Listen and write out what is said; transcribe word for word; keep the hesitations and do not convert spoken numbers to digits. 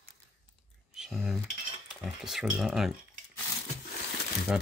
So I have to throw that out. We've had